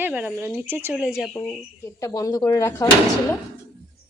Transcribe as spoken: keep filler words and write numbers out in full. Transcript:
এবার আমরা নিচে চলে যাব। গেটটা বন্ধ করে রাখা হয়েছিল।